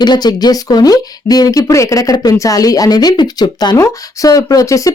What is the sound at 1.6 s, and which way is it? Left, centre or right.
Speech, left.